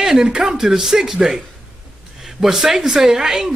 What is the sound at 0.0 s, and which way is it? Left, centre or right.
A man's voice, centre.